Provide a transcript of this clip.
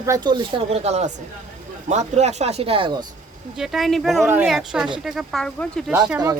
প্রায় 40টার উপরে কালার আছে, মাত্র 180 টাকা গজ। যেটাই নেবেন অনলি 180 টাকা পার গজ। এটা শ্যামা।